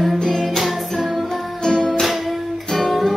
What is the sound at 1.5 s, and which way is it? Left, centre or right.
Music, centre.